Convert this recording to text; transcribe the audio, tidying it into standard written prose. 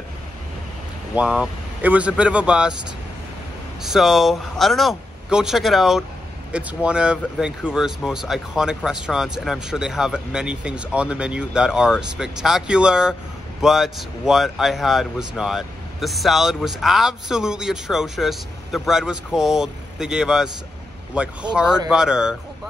Wow. It was a bit of a bust. So, I don't know. Go check it out. It's one of Vancouver's most iconic restaurants, and I'm sure they have many things on the menu that are spectacular, but what I had was not. The salad was absolutely atrocious. The bread was cold. They gave us like hard butter.